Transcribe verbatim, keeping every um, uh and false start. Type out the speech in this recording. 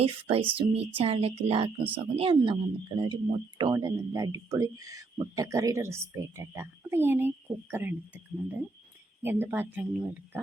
Life by Sumi ചാനലിലേക്ക് എല്ലാവർക്കും സ്വാഗതം. ഞാൻ അന്ന് വന്നിരിക്കണ ഒരു മുട്ടോണ്ട് നല്ല അടിപൊളി മുട്ടക്കറിയുടെ റെസിപ്പി ആയിട്ടാ. അപ്പോൾ ഞാൻ കുക്കറാണ് എടുത്തിരിക്കുന്നത്. എന്ത് പാത്രങ്ങളും എടുക്കാം.